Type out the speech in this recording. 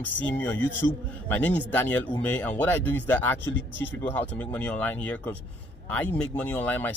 Seeing me on YouTube. My name is Daniel Umeh, and what I do is that I actually teach people how to make money online here, because I make money online.